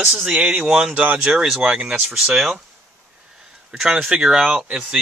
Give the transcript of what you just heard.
This is the 81 Dodge Aries wagon that's for sale. We're trying to figure out if